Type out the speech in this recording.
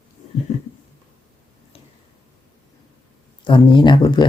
ตอนนี้นะเพื่อน